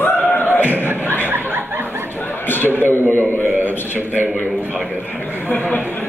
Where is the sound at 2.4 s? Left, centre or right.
Left.